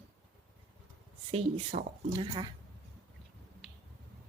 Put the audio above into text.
42 นะคะ